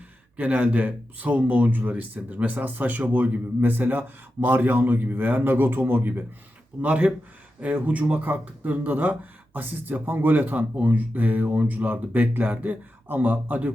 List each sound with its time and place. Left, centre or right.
0.3 s speech: right
6.8 s speech: right